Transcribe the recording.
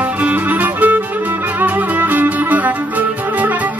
(no speech)